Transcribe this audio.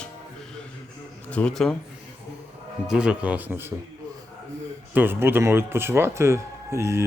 Тут дуже класно все. Тож, будемо відпочивати і.